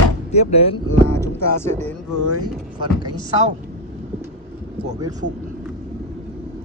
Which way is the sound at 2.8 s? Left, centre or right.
Centre.